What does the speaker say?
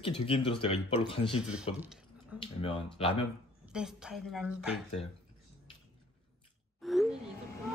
되게 힘들어서 내가 이빨로 간신히 뜯었거든? 왜냐면 라면 내 스타일은 아니다. 끓일 때.